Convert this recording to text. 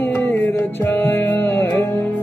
रचाया है।